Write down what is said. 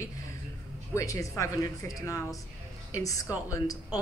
which is 550 miles in Scotland.